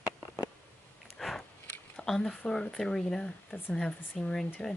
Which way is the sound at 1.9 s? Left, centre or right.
Centre.